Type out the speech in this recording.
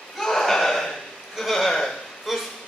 Good. Good. First.